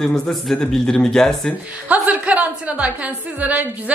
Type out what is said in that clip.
Size de bildirimi gelsin. Hazır karantinadayken sizlere güzel